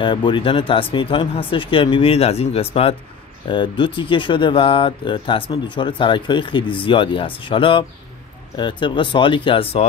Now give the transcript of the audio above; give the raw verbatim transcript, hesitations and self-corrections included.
بریدن تسمه تایم هستش که می‌بینید از این قسمت دو تیکه شده و تسمه دچار ترک های خیلی زیادی هستش. حالا طبق سوالی که از.